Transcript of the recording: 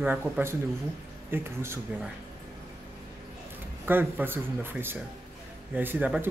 Aura compassion de vous et qui vous sauvera. Qu'en pensez-vous, mes frères et sœurs? Réagissez.